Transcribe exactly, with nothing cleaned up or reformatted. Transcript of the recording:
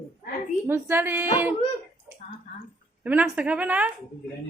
মুরসালিন, তুমি নাস্তা খাবে না?